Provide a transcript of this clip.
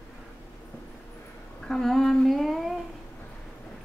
Come on, man.